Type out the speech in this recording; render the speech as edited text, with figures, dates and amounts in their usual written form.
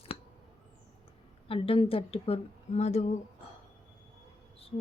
అడ్డం 34 మధువు.